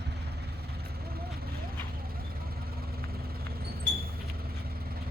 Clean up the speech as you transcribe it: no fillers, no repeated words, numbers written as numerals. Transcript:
(no speech)